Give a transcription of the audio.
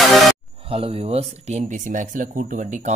Hello viewers, TNPSC மேக்ஸில் கூட்டு வட்டி.